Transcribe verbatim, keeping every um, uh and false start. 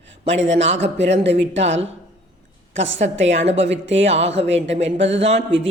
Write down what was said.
மனிதனாக பிறந்து விட்டால் கஷ்டத்தை அனுபவித்தே ஆக வேண்டும் என்பதுதான் விதி.